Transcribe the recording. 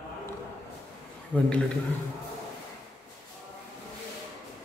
Ventilator है।